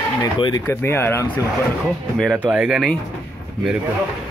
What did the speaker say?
नहीं कोई दिक्कत नहीं है, आराम से ऊपर रखो, मेरा तो आएगा नहीं मेरे को।